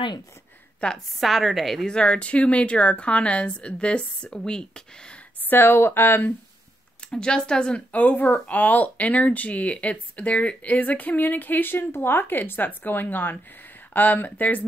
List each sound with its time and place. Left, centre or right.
0.9 s a woman's voice: centre
1.9 s a woman's voice: centre
5.5 s speech: left
7.1 s speech: centre
7.9 s speech: left